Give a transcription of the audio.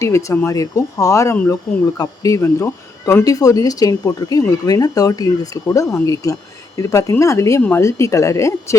வச்ச மாதிரி இருக்கும். ஹாரம் லுக் உங்களுக்கு அப்படியே வந்துடும். 24 இன்ச்சஸ் செயின் போட்டிருக்கேன். உங்களுக்கு வேணால் 30 இன்ச்சஸில் கூட வாங்கிக்கலாம். இது பார்த்தீங்கன்னா அதுலேயே மல்டி கலரு.